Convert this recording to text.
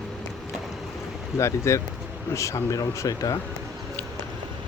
জারিজের সামনের অংশ এটা।